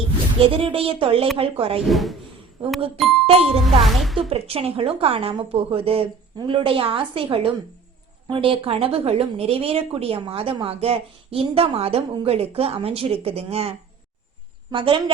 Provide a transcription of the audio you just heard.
எதிருடைய தொல்லைகள் குறையும். உங்ககிட்ட இருந்த அனைத்து பிரச்சனைகளும் காணாம போகுது. உங்களுடைய ஆசைகளும் உங்களுடைய கனவுகளும் நிறைவேறக்கூடிய மாதமாக இந்த மாதம் உங்களுக்கு அமைஞ்சிருக்குதுங்க. மகரம்.